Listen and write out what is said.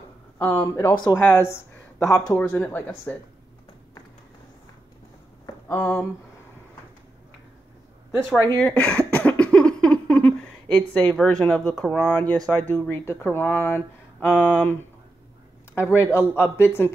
It also has the Haftorahs in it, like I said. This right here, it's a version of the Quran. Yes, I do read the Quran. I've read a bits and